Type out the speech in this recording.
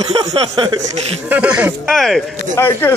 Hey, Chris.